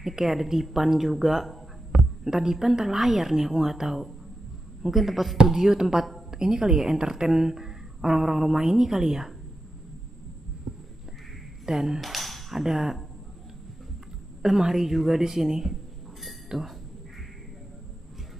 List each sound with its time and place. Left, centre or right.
0.0 s speech: centre
2.2 s a woman's voice: centre
5.5 s a woman's voice: centre
11.6 s a sound: centre
12.6 s a woman's voice: centre
14.4 s a woman's voice: centre